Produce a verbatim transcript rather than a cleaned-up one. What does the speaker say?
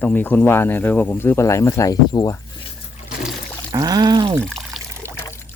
ต้องมีคนว่าเนี่ยเลยว่าผมซื้อปลาไหลมาใส่ชัวร์ อ้าว